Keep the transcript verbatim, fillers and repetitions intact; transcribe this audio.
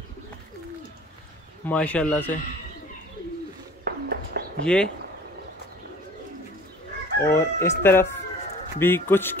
माशाल्लाह से ये। और इस तरफ भी कुछ।